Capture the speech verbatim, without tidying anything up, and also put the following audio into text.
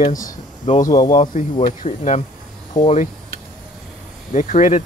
Those who are wealthy, who are treating them poorly. They created